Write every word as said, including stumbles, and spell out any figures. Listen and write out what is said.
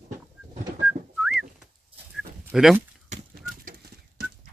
Lay down.